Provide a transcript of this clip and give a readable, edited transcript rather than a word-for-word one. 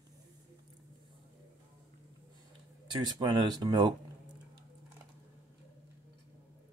Two Splendors, the milk.